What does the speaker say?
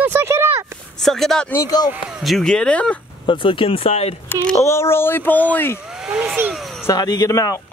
Suck it up. Suck it up, Nico. Did you get him? Let's look inside. Hello, roly-poly. Let me see. So how do you get him out?